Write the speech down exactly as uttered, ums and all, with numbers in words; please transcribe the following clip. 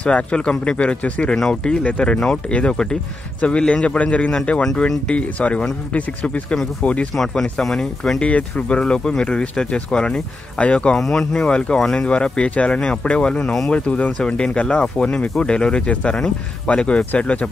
So actual company పేరు వచ్చేసి రెనౌటీ లేదా రెనౌట్ ఏదో ఒకటి. సో వీళ్ళు ఏం చెప్పడం జరిగిందంటే one twenty sorry one fifty six రూపీస్కే మీకు four G smart phone ఇస్తామని, ట్వంటీ ఎయిత్ ఫిబ్రవరి లోపు మీరు రిజిస్టర్ చేసుకోవాలని, ఆ యొక్క అమౌంట్ని వాళ్ళకి ఆన్లైన్ ద్వారా పే చేయాలని, అప్పుడే వాళ్ళు November two thousand seventeen కల్లా ఆ ఫోన్ని మీకు డెలివరీ చేస్తారని వాళ్ళ యొక్క వెబ్సైట్లో చెప్పడం.